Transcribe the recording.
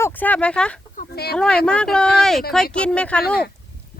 ลูกแซ่บไหมคะ อร่อยมากเลย เคยกินไหมคะลูก?